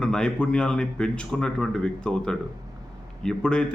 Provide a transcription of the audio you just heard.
నైపుణ్యాలని పెంచుకున్నటువంటి వ్యక్తి అవుతాడు. ఎప్పుడైతే